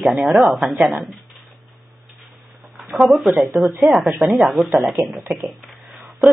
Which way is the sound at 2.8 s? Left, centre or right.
Right.